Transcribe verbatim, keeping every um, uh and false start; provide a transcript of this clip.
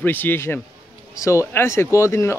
Appreciation. So as a coordinator.